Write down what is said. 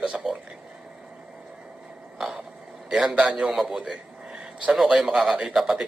Sa korte. Ihanda niyo mabuti. Saan ho kayo makakakita pati